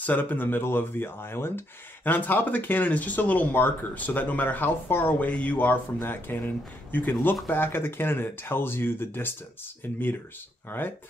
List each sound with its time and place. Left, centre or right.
0.0 s speech: left
10.7 s speech: left